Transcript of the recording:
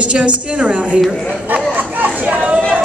Joe Skinner out here.